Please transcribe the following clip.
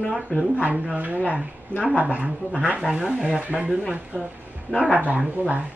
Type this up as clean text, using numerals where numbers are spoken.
Nó trưởng thành rồi là nó là bạn của bà. Bà nói thiệt, bà đứng ăn cơm, nó là bạn của bà.